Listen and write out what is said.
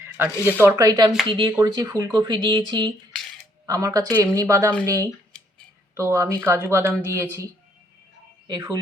আর এই যে তরকারিটা আমি কী দিয়ে করেছি, ফুলকপি দিয়েছি, আমার কাছে এমনি বাদাম নেই তো আমি কাজু বাদাম দিয়েছি। এই ফুল।